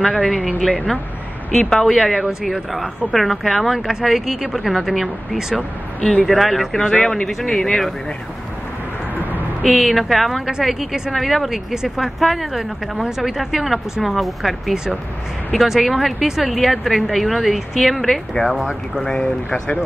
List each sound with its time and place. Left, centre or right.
0.0 s speech: centre
1.5 s speech: centre
6.8 s speech: centre
9.1 s vehicle: right
9.7 s speech: centre
18.9 s speech: centre